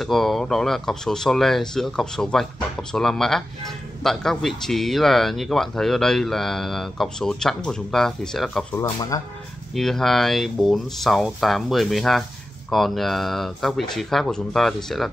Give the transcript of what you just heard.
Có đó là cọc số so le giữa cọc số vạch và cọc số La Mã. Tại các vị trí là như các bạn thấy ở đây là cọc số chẵn của chúng ta thì sẽ là cọc số La Mã như 2, 4, 6, 8, 10, 12. Còn các vị trí khác của chúng ta thì sẽ là.